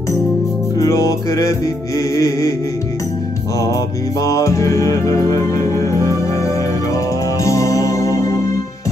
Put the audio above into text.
Logré vivir a mi manera.